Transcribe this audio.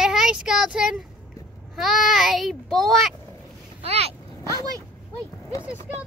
Hey, hi, skeleton. Hi, boy. All right. Oh, wait, wait. Mr. Skeleton.